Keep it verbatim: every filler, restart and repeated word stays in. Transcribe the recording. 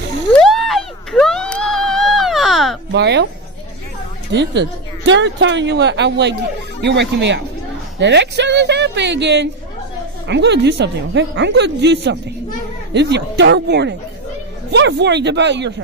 Wake up! Mario, this is the third time you I wake you're waking me up. The next time this happens again, I'm gonna do something, okay? I'm gonna do something. This is your third warning. Fourth warning about your.